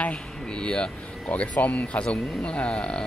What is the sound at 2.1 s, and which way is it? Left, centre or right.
Speech, centre.